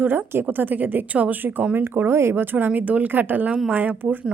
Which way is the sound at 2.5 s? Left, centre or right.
Right.